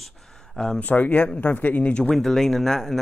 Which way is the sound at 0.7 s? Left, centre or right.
Left.